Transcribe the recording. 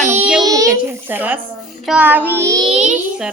કેવું મૂકે છે? સરસ. 24.